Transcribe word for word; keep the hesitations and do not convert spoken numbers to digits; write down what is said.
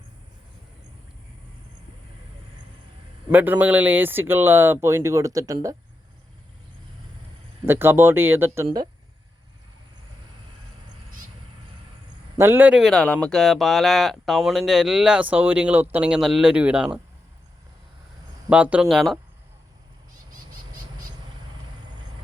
ബെഡ്റൂമുകളിൽ A സിക്കുള്ള point കൊടുത്തിട്ടുണ്ട്. ഇത് cupboard ചെയ്തിട്ടുണ്ട്. നല്ലൊരു വീടാണ്. നമുക്ക് പാലാ ടൗണിന്റെ എല്ലാ സൗകര്യങ്ങളും ഒത്തിണങ്ങിയ നല്ലൊരു വീടാണ്. ബാത്റൂം കാണാം.